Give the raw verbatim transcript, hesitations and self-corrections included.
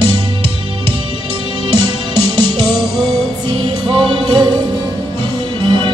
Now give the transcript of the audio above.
独自风。